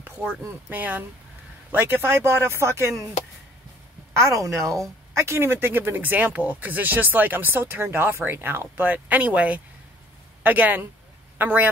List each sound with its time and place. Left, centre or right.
0.4 s speech: right
4.2 s speech: right